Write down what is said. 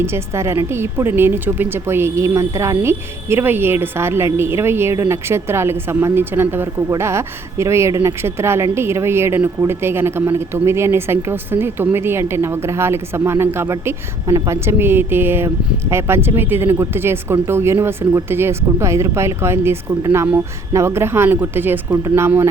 చేస్తారనంటే ఇప్పుడు నేను చూపించబోయే ఈ మంత్రాన్ని 27 సార్లు అండి. 27 నక్షత్రాలకు సంబంధించినంత వరకు కూడా 27 నక్షత్రాలంటే 27ను కూడితే కనుక మనకి 9 అనే సంఖ్య వస్తుంది. 9 అంటే నవగ్రహాలకు సమానం కాబట్టి మన పంచమి తిథిని గుర్తు చేసుకుంటూ, యూనివర్స్ని గుర్తు చేసుకుంటూ 5 రూపాయల కాయిన్ తీసుకుంటున్నాము, నవగ్రహాలను గుర్తు చేసుకుంటున్నాము.